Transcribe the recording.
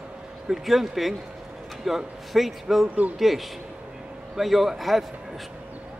You're jumping, your feet will do this. When you have